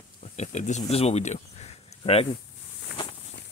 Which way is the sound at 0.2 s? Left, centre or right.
Left.